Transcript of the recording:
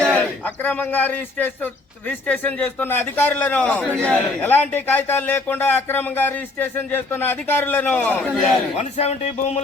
అక్రమంగా రిజిస్ట్రేషన్ చేస్తున్న అధికారులను, ఎలాంటి కాగితాలు లేకుండా అక్రమంగా రిజిస్ట్రేషన్ చేస్తున్న అధికారులను, 170 భూములు.